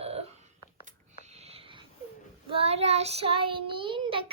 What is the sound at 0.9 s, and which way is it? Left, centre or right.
Sniff, centre.